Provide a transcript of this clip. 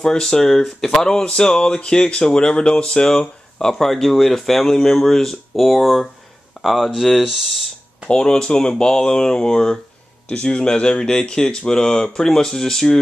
First serve. If I don't sell all the kicks or whatever don't sell, I'll probably give away to family members, or I'll just hold on to them and ball on them, or just use them as everyday kicks. But pretty much it's a shoe.